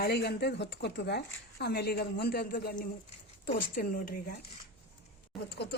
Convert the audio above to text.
ಗಾಳಿಗಂತ ಹೊತ್ಕೋತದ. ಆಮೇಲೆ ಈಗ ಅದು ಮುಂದೆ ನಿಮ್ಗೆ ತೋರಿಸ್ತೀನಿ ನೋಡ್ರಿ. ಈಗ ಹೊತ್ಕೋತ.